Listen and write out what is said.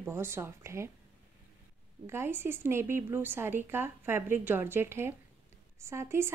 बहुत सॉफ्ट है। गाइस, इस नेवी ब्लू साड़ी का फैब्रिक जॉर्जेट है। साथ ही।